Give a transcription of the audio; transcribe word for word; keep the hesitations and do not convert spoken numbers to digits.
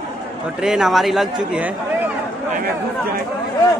तो ट्रेन हमारी लग चुकी है।